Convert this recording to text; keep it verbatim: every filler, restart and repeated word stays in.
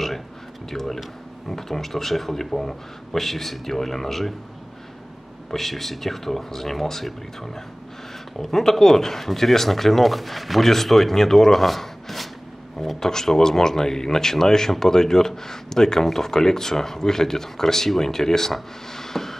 Делали. Ну, потому что в Шеффилде, по-моему, почти все делали ножи. Почти все те, кто занимался и бритвами. Вот. Ну, такой вот интересный клинок. Будет стоить недорого. Вот, так что, возможно, и начинающим подойдет, да и кому-то в коллекцию. Выглядит красиво, интересно.